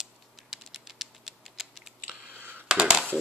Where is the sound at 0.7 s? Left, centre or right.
Centre.